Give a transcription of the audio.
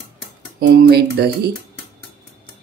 Homemade दही.